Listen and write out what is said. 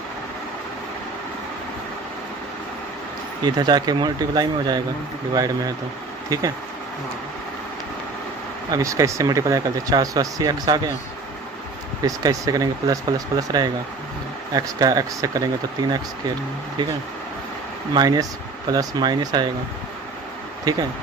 इधर जाके मल्टीप्लाई में हो जाएगा, डिवाइड में है तो, ठीक है। अब इसका इससे मल्टीप्लाई कर दे, 480 एक्स आ गया। फिर इसका इससे करेंगे plus plus plus रहेगा, एक्स का एक्स से करेंगे तो 3x square, ठीक है, minus plus minus आएगा, ठीक है।